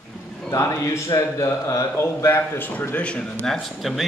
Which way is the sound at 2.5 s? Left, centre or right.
Left.